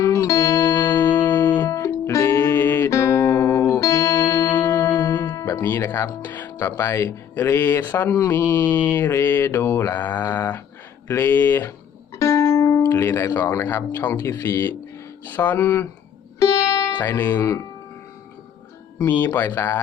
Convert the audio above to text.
มี เรโด มี แบบนี้นะครับ ต่อไปเรซอนมีเรโดลา เร เรสายสองนะครับ ช่องที่สี่ซอน สายหนึ่ง มีปล่อยสา